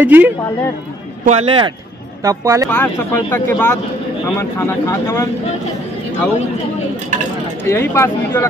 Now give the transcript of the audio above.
जी? Plate. Plate. तब plate पार सफलता के बाद हमन खाना खात हवन। अउ यही पास वीडियो ला।